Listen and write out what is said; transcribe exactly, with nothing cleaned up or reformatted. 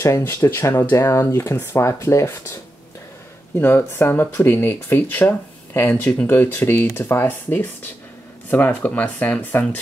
Change the channel down, you can swipe left. You know, it's um, a pretty neat feature, and you can go to the device list. So I've got my Samsung.